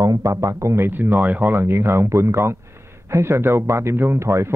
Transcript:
800公里之內，可能影響本港。喺上晝8點鐘，颱風。